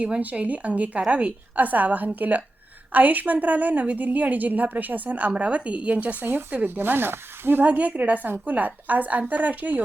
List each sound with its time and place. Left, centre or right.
0.0 s a woman's voice: right
6.2 s speech: right
7.6 s a woman's voice: right